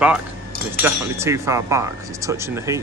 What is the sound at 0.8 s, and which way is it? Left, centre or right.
Speech, centre.